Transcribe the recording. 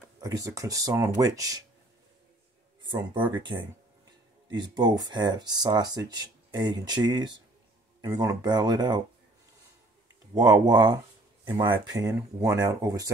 against the Croissan'wich from Burger King. These both have sausage, egg, and cheese, and we're going to battle it out. Wawa, in my opinion, won out over